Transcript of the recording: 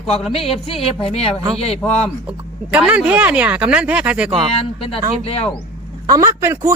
กรอกแล้วมี FC F ให้แม่ให้เย่พร้อม กำนันแพ้เนี่ยกำนันแพ้ขายใส่กรอก แมนเป็นอาทิตย์แล้ว เอามักเป็นคู่